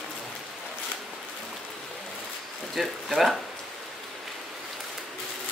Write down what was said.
Coba.